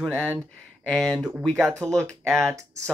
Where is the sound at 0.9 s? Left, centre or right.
Centre.